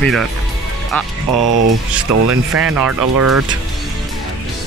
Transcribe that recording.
Me that. Uh-oh, stolen fan art alert.